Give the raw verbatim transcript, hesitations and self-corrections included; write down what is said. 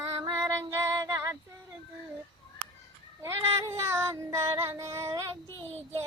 மரங்க காத்திருக்கு, எடருக வந்தடனே வெட்டிக்க.